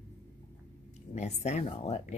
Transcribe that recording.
Messed that all up,